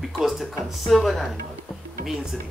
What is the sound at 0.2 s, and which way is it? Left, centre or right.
A man's voice, centre.